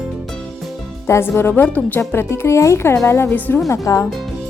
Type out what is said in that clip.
त्याचबरोबर तुमच्या प्रतिक्रियाही कळवायला विसरू नका.